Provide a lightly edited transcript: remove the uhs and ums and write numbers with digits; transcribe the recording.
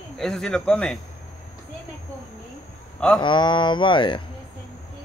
Eso sí lo come. Sí, me comí. Oh. Ah, vaya. Me sentí.